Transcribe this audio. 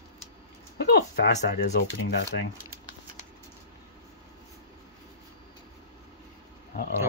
Look how fast that is opening that thing. Uh-oh.